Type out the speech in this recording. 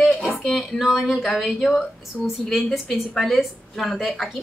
Es que no daña el cabello. Sus ingredientes principales, lo anoté aquí.